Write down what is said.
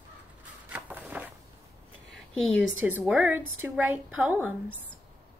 He used his words to write poems.